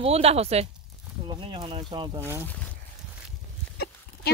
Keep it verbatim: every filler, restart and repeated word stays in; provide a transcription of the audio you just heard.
Bunda, José. Los niños andan echando también.